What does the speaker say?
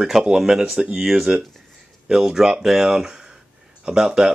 Every couple of minutes that you use it, it'll drop down about that.